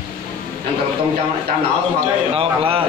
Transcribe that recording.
Yang kertong chăm nó. Nó là.